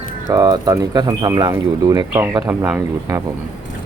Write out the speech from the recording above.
ก็ตอนนี้ก็ทำรังอยู่ดูในกล้องก็ทำรังอยู่นะครับผม